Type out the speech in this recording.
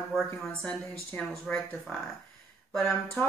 Working on Sundance Channel's Rectify. But I'm talking.